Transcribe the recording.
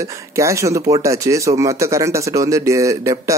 Cash வந்து போட்டாச்சு. So மற்ற கரண்ட் அசெட் வந்து டெப்டா.